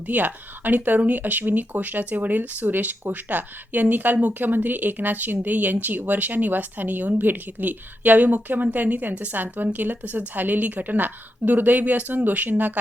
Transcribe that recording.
धिया आणि तरुणी अश्विनी कोष्टाचे वडील सुरेश कोष्टा यांनी काल मुख्यमंत्री एकनाथ शिंदे यांची वर्षा निवासस्थानी येऊन भेट घेतली. यावेळी मुख्यमंत्र्यांनी त्यांचं सांत्वन केलं. तसंच झालेली घटना दुर्दैवी असून दोषींना.